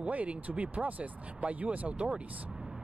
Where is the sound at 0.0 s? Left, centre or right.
Right.